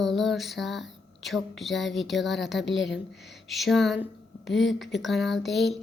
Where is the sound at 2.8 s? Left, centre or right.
Left.